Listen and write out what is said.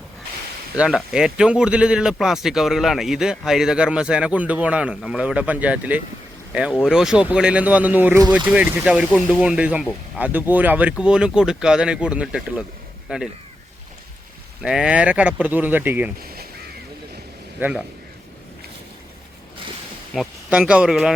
ഇതാണ്ട ഏറ്റവും കൂടുതൽ ഇതിലുള്ള പ്ലാസ്റ്റിക് കവറുകളാണ്. ഇത് ഹരിതകർമ്മസേന കൊണ്ടുപോകണതാണ്. നമ്മളിവിടെ പഞ്ചായത്തിൽ ഓരോ ഷോപ്പുകളിൽ നിന്ന് വന്ന് 100 രൂപ വെച്ച് മേടിച്ചിട്ട് അവർ കൊണ്ടുപോകുന്നുണ്ട് ഈ സംഭവം. അതുപോലും അവർക്ക് പോലും കൊടുക്കാതെയാണ് ഈ കൊടുന്നിട്ടിട്ടുള്ളത്. കണ്ടില്ലേ, നേരെ കടപ്പുറത്ത് കൊടുന്ന് തട്ടിക്കുകയാണ്. ഇതണ്ട മൊത്തം കവറുകളാണ്.